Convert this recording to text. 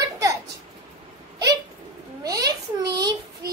Touch. It makes me feel.